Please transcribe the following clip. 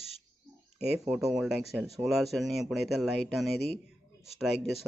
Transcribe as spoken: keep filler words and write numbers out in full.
A photovoltaic cell. Solar సెల్ని ఎప్పుడైతే light అనేది strike చేస్తుందో.